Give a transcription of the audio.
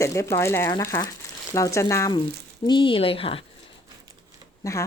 ร็จเรียบร้อยแล้วนะคะ เราจะนำนี่เลยค่ะ นะคะ